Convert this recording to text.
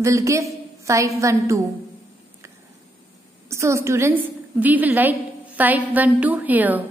Will give 512. So students, we will write 512 here.